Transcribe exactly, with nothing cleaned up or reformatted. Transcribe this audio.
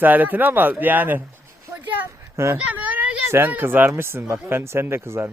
Aletini ama yani. Hocam. Heh. Hocam öğreneceğiz. Sen kızarmışsın bak, ben sen de kızarmışsın.